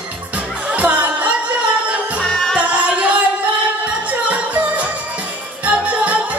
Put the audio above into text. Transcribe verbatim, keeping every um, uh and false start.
Mag-ocho-ocho, tayo'y mag-ocho-ocho. Ocho-ocho.